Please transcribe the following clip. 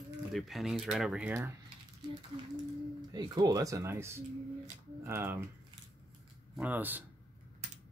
We'll do pennies right over here. Hey, cool. That's a nice one of those.